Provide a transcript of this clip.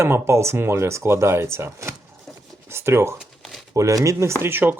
Система Pulse MOLLE складається з трьох поліамідних стрічок.